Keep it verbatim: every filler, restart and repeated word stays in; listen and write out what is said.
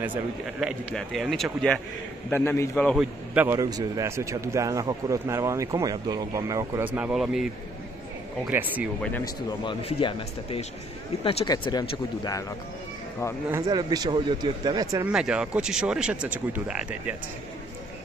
Ezzel úgy együtt lehet élni, csak ugye bennem így valahogy be van rögződve ez, hogyha dudálnak, akkor ott már valami komolyabb dolog van, meg akkor az már valami agresszió, vagy nem is tudom, valami figyelmeztetés. Itt meg csak egyszerűen csak úgy dudálnak. Az előbb is, ahogy ott jöttem, egyszerűen megy a kocsisor, és egyszer csak úgy dudált egyet.